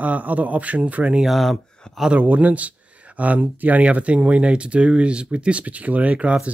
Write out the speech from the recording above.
other option for any other ordnance. The only other thing we need to do is with this particular aircraft is